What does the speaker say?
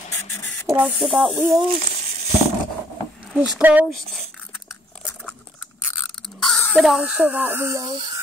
It also got wheels. This ghost. It also got wheels.